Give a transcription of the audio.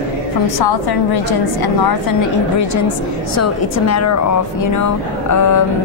From southern regions and northern regions. So it's a matter of.